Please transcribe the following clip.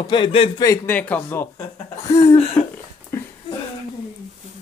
Daj pejt nekam, no.